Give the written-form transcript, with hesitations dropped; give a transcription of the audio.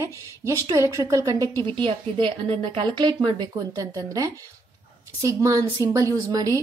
ಎಷ್ಟು electrical conductivity ಆಗ್ತಿದೆ ಅನ್ನೋದನ್ನ ಕ್ಯಾಲ್ಕುಲೇಟ್ ಮಾಡಬೇಕು ಅಂತಂತಂದ್ರೆ, sigma symbol use ಮಾಡಿ.